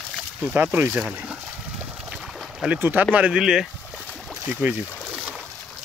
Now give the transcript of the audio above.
তুতাত রইছে খালি, খালি তুতাত মারি দিলে ঠিক অই যিবো।